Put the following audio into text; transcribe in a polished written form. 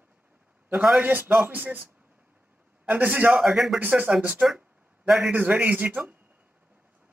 The colleges, the offices. And this is how again Britishers understood that it is very easy to